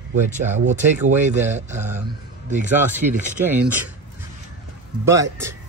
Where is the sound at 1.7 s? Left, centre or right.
Centre.